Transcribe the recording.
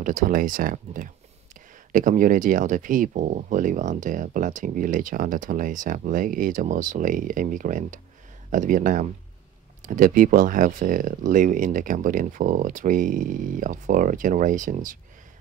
The Tonle Sap. The community of the people who live on the Platting village on the Tonle Sap Lake is mostly immigrant at Vietnam. The people have lived in the Cambodian for 3 or 4 generations.